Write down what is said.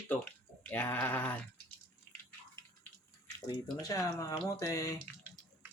Ito. Yan. Prito na siya, mga kamote.